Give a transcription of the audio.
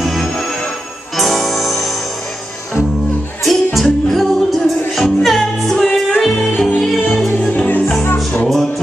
It turned colder, that's where it is. So I